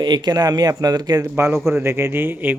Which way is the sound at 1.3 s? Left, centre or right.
Right.